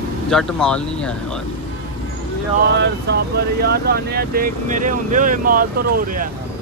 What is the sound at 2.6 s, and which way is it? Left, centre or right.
Speech, right.